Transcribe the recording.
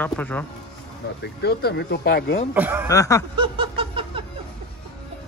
Chapa já. Não, tem que ter eu também, tô pagando.